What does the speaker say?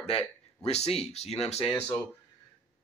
That receives. You know what I'm saying? So